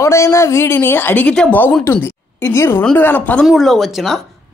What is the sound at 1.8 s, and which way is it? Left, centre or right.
Speech, left.